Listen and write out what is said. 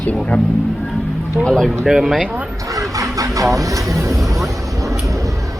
ชิมครับ อร่อยเหมือนเดิมไหม หอม